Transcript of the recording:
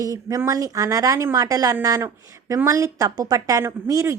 మిమ్మల్ని అనరాని మాటలు అన్నాను, మిమ్మల్ని తప్పు పట్టాను. మీరు.